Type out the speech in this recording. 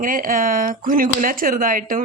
ഇങ്ങനെ കുനുകുന ചെറുതായിട്ടും.